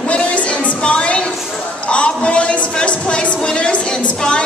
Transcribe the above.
Winners in sparring, all boys first place winners in sparring.